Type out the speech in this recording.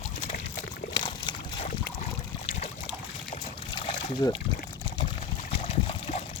Good.